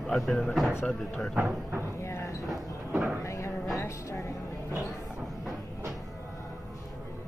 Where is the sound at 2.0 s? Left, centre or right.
Left.